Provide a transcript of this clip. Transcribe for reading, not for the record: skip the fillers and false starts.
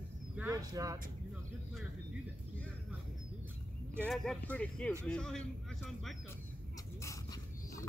Good shot. You know, good players can do that. See, that's why I can't do that. Yeah, that's pretty cute, man. I saw him bike up.